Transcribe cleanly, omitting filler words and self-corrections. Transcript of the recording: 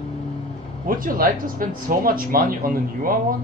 Would you like to spend so much money on a newer one?